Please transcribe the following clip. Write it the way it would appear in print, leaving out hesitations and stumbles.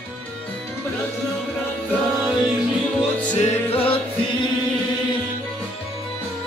Brat za brata i život će dati.